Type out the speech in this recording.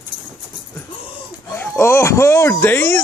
Oh, Daisy!